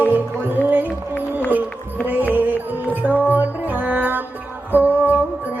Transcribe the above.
คนเล็ก พระเอกศรรามขอกร